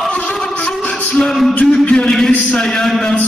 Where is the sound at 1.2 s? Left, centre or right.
Centre.